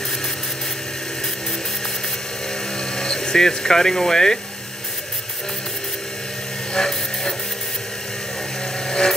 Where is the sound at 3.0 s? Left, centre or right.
Centre.